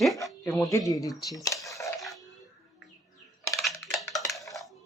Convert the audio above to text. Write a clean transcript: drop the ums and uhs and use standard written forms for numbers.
এর মধ্যে দিয়ে দিচ্ছি।